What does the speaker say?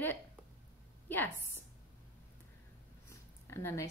It? Yes. And then they